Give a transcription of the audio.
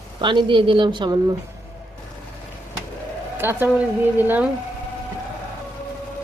পানি দিয়ে দিলাম সামান্য, কাঁচামরিচ দিয়ে দিলাম।